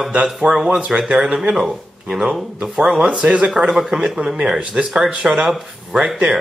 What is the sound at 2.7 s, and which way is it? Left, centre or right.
Speech, right.